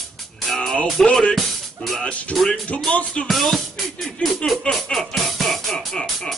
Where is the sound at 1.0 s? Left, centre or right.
Centre.